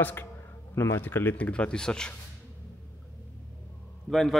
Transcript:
Pnevmatika letnik 2022.